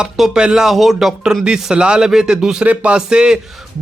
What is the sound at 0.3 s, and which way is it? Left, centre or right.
A man's voice, centre.